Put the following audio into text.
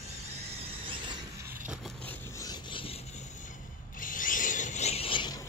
(no speech)